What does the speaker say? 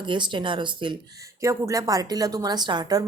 Guest येणार असतील किंवा कुठल्या पार्टीला तुम्हाला स्टार्टर.